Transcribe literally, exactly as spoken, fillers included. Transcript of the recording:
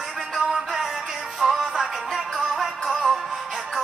We've been going back and forth like an echo, echo, echo.